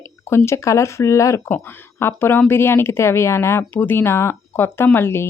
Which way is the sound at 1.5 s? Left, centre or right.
Left.